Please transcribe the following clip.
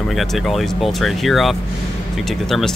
And we got to take all these bolts right here off. So we can take the thermostat.